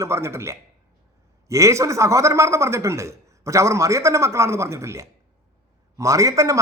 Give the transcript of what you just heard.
പറഞ്ഞിട്ടില്ല. യേശുവിന്റെ സഹോദരന്മാരെന്ന് പറഞ്ഞിട്ടുണ്ട്. പക്ഷെ അവർ മറിയത്തിന്റെ മക്കളാണെന്ന് പറഞ്ഞിട്ടില്ല. മറിയത്തിന്റെ.